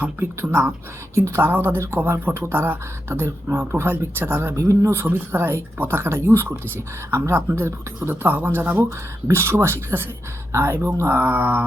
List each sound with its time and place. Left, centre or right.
1.1 s speech: right
4.5 s speech: right
4.9 s speech: right